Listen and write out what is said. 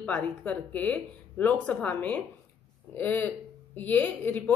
पारित करके लोकसभा में ये रिपोर्ट।